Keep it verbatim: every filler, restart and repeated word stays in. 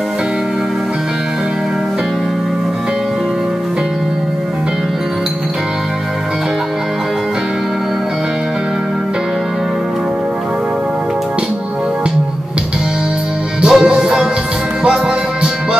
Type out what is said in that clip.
더 이상.